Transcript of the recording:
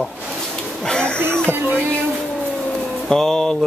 Oh,